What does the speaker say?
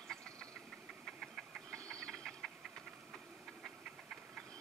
(no speech)